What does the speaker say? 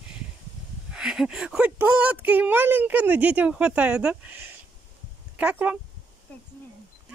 Хоть палатка и маленькая, но детям хватает, да? Как вам?